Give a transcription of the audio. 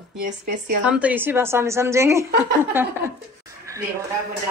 ये स्पेशल। हम तो इसी भाषा में समझेंगे।